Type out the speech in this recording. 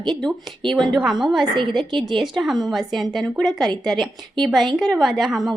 ಈ ಒಂದು ಅಮಾವಾಸ್ಯೆ ಇದಕ್ಕೆ ಜ್ಯೇಷ್ಠ ಅಮಾವಾಸ್ಯೆ ಅಂತಲೂ ಕೂಡ ಕರೀತಾರೆ. ಈ ಭಯಂಕರವಾದ.